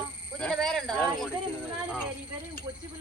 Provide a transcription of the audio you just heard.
കുഞ്ഞിന്റെ പേരുണ്ടോ? ഇവര് മൂന്നാല് പേര്, ഇവരും കൊച്ചു.